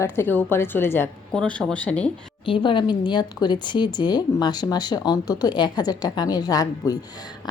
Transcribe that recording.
থেকে ওপারে চলে যাক, কোনো সমস্যা নেই। এবার আমি নিয়াত করেছি যে মাসে মাসে অন্তত 1000 টাকা আমি রাখবই।